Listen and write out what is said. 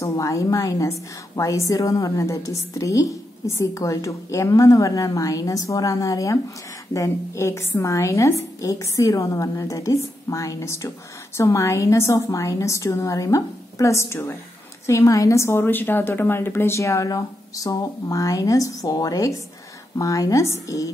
So y minus y0 എന്ന് പറഞ്ഞാൽ that is 3 is equal to m എന്ന് പറഞ്ഞാൽ -4 ആണെന്ന് അറിയാം. Then x minus x0 എന്ന് പറഞ്ഞാൽ that is -2. So minus of -2 എന്ന് പറയുമ്പോൾ +2 വരും. സോ ഈ -4 വെച്ചിട്ട് അകത്തോട്ട് മൾട്ടിപ്ലൈ ചെയ്യാമല്ലോ. So -4x minus 8.